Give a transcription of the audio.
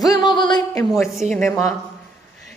Вимовили, емоцій нема.